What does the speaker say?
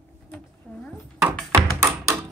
Lütfen.